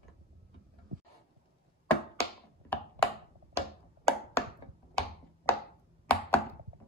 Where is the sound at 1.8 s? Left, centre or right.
Centre.